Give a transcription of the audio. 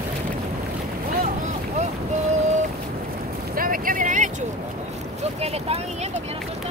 Oh, oh, oh, oh. ¿Sabe qué hubiera hecho? Lo que le estaban yendo hubiera soltado.